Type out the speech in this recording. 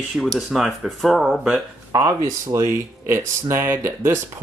Issue with this knife before, but obviously it snagged at this point.